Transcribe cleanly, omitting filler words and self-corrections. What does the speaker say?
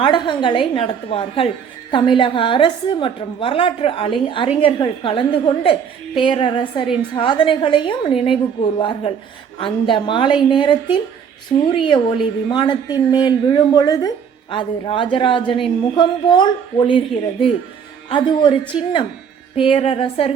நாடகங்களை நடத்துவார்கள். தமிழக அரசு மற்றும் வரலாற்று அறிஞர்கள் கலந்து கொண்டு பேரரசரின் சாதனைகளையும் நினைவு கூர்வார்கள். அந்த மாலை நேரத்தில் சூரிய ஒளி விமானத்தின் மேல் விழும்பொழுது அது ராஜராஜனின் முகம் போல் ஒளிர்கிறது. அது ஒரு சின்னம். பேரரசர்.